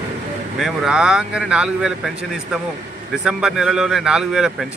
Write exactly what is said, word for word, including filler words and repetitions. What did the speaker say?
మేము రాగానే నాలుగు వేల పెన్షన్ ఇస్తాము, డిసెంబర్ నెలలోనే నాలుగు వేల పెన్షన్.